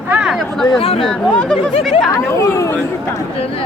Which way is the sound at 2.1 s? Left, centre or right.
Left.